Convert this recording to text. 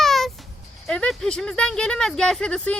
Evet, peşimizden gelemez. Gelse de suya.